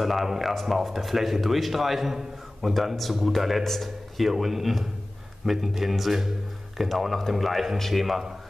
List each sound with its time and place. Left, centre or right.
0.0 s a man's voice: centre